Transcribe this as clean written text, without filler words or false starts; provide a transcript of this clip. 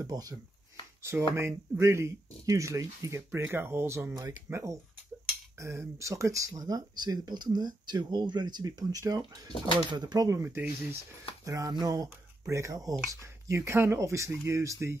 The bottom. So I mean, really, usually you get breakout holes on like metal sockets like that. You see the bottom there, two holes ready to be punched out. However, the problem with these is there are no breakout holes. You can obviously use the